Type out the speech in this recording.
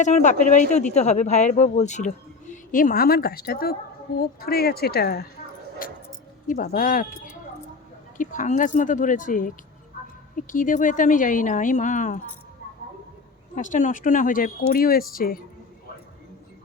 আমার বাপের বাড়িতেও দিতে হবে, ভাইয়ের বউ বলছিল। এ মা, আমার গাছটা তো পোক ধরে গেছে এটা। কি বাবা, কি ফাঙ্গাস মতো ধরেছে। কী দেবো এতে আমি জানি না। এই মা, গাছটা নষ্ট না হয়ে যায়। কড়িও এসছে।